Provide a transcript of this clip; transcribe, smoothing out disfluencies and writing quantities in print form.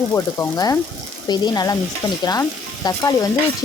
போட்டுக்கோங்க. இப்போ இதையும் நல்லா மிக்ஸ் பண்ணிக்கலாம். தக்காளி வந்து.